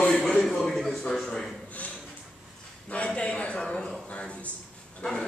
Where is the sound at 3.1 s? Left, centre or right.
Left.